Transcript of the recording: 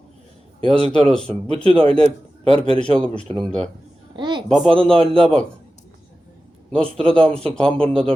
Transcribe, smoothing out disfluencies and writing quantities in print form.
Yazıklar olsun. Bütün aile perperişan olmuş durumda. Evet. Babanın haline bak. Nostradamus'un kamburuna.